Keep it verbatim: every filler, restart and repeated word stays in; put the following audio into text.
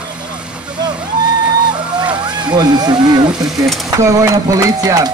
Voze se dvije utrke. To je vojna policija.